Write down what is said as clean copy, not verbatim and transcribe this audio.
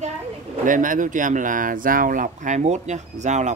Lên mã giúp cho em là dao lọc 21 nhá, dao lọc.